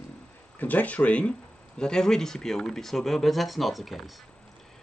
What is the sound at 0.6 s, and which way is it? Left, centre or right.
Speech, left.